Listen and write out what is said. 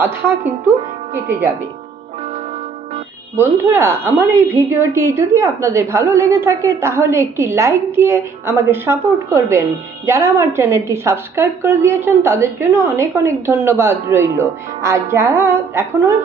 বাধা কিন্তু কেটে যাবে। বন্ধুরা, আমার এই ভিডিওটি যদি আপনাদের ভালো লেগে থাকে তাহলে একটি লাইক দিয়ে আমাকে সাপোর্ট করবেন। যারা আমার চ্যানেলটি সাবস্ক্রাইব করে দিয়েছেন তাদের জন্য অনেক অনেক ধন্যবাদ রইল। আর যারা এখনও